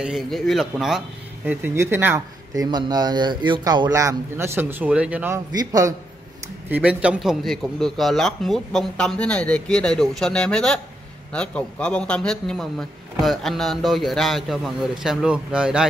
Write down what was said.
Thể hiện cái uy lực của nó thì như thế nào thì mình yêu cầu làm cho nó sần sùi lên cho nó VIP hơn. Thì bên trong thùng thì cũng được lót mút bông tăm thế này để kia đầy đủ cho anh em hết á. Đó, cũng có bông tăm hết, nhưng mà rồi anh đôi dở ra cho mọi người được xem luôn. Rồi đây.